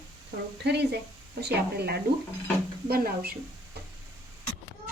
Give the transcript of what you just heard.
થોડુંક ઠરી જાય પછી આપણે લાડુ બનાવશું.